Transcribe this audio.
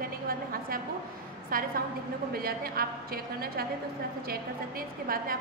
करने के बाद में यहाँ से आपको सारे साउंड देखने को मिल जाते हैं। आप चेक करना चाहते हैं तो इस तरह से चेक कर सकते हैं। इसके बाद में आप।